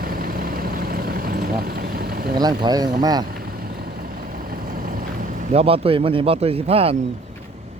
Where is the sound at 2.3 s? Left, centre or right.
Centre.